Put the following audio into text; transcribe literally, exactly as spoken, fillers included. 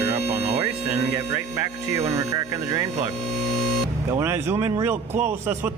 Up on the hoist and get right back to you when we're cracking the drain plug. Now when I zoom in real close, that's what